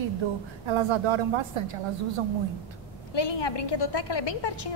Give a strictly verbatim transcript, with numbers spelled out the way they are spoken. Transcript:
Elas adoram bastante, elas usam muito. Leilinha, a Brinquedoteca ela é bem pertinho.